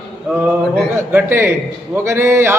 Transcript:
गटे वगैरे ह्या.